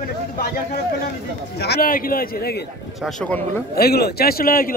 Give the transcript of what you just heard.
টাকা কিলো আছে দেখেন। 400 কোনগুলো? এইগুলো 400 টাকা কিলো।